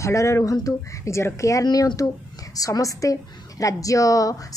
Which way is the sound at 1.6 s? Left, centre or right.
Left.